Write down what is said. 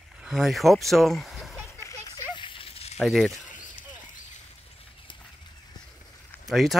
I hope so. You take the picture? I did. Are you tired?